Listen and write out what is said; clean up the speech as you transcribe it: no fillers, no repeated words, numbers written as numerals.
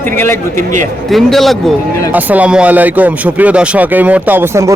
তিনটে লাগবো, তিনটে। তিনটে লাগবো। আসসালামু আলাইকুম সুপ্রিয় দর্শক, এই মুহূর্তে অবস্থান।